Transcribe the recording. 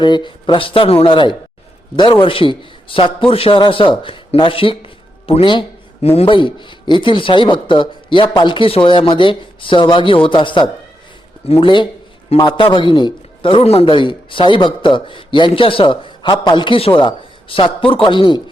प्रस्थान होणार आहे. दरवर्षी सातपूर शहरासह नाशिक, पुणे, मुंबई येथील साईभक्त या पालखी सोहळ्यामध्ये सहभागी होत असतात. मुले, माता भगिनी, तरुण मंडळी, साईभक्त यांच्यासह हा पालखी सोहळा सातपूर कॉलनी.